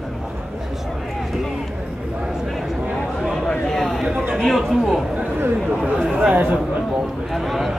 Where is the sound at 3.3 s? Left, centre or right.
Centre.